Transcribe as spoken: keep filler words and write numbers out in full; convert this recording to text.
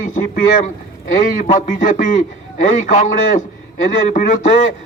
CPM, এই BJP, এই কংগ্রেস, এদের বিরুদ্ধে।